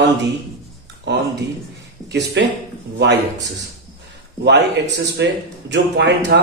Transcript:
On the किस पे, Y axis. Y axis पे जो पॉइंट था।